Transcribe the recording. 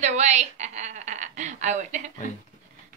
Either way, I would. Wait.